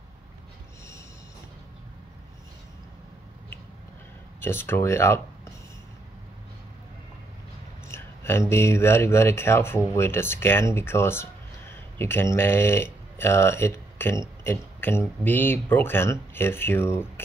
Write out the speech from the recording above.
Just scroll it out and be very, very careful with the scan, because you can make it can be broken if you